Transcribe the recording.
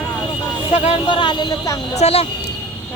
सगळ्यांबरोबर आलेलं चांगलं. चला.